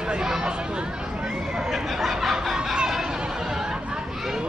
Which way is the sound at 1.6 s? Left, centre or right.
Centre.